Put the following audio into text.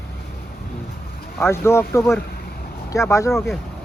आज 2 अक्टूबर, क्या बाजरा हो क्या?